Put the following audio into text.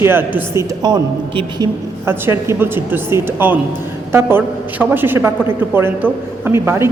Chair to sit on. Give him a chair কি বলছি? To sit on. তারপর সবার শেষে বাক্যটা একটু পড়েন তো, আমি বাড়ি।